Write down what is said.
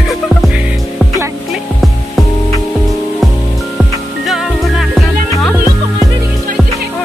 Klang kle. Jo, na, no?